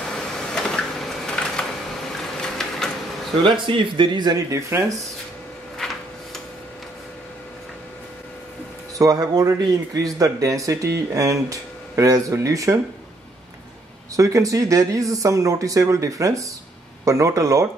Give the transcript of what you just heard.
So let's see if there is any difference. So I have already increased the density and resolution. So you can see there is some noticeable difference, but not a lot.